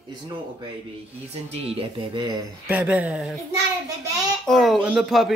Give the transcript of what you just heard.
Is not a baby. He's indeed a baby. Baby. He's not a baby. Oh, and the puppy.